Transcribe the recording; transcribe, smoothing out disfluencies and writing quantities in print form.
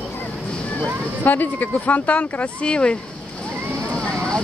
Смотрите, какой фонтан красивый.